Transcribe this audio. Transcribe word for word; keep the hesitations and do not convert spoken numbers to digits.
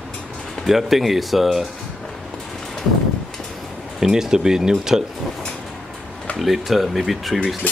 The other thing is uh, it needs to be neutered later, maybe three weeks later.